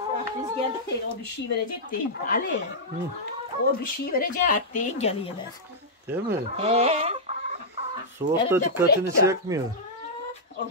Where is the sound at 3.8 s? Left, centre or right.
Left.